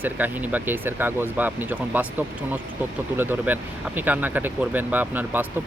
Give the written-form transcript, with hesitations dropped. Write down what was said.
কাহিনী বা কেসের কাগজ বা আপনি যখন বাস্তব কোনো তথ্য তুলে ধরবেন, আপনি কান্নাকাটি করবেন বা আপনার বাস্তব।